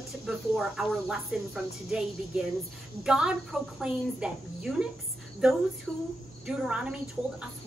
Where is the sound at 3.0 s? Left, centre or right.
Centre.